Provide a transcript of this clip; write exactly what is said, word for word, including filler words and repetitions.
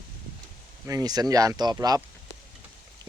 ไม่มีสัญญาณตอบรับ